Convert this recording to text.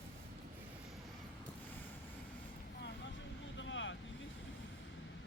А, нащо йому було давати? Він.